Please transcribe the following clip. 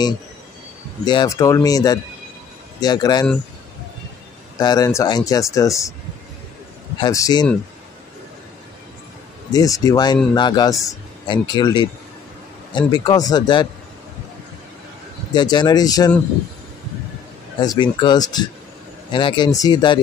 They have told me that their grandparents or ancestors have seen these divine Naagas and killed it. And because of that, their generation has been cursed. And I can see that.